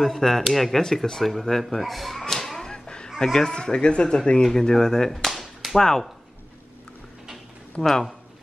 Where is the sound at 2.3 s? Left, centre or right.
Centre.